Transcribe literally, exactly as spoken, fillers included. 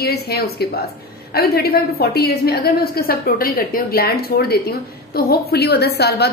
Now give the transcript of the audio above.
Years हैं उसके पास। अभी thirty five to forty years में अगर मैं उसका सब टोटल करती हूँ, ग्लैंड छोड़ देती हूँ, तो होपफुली वो दस साल बाद।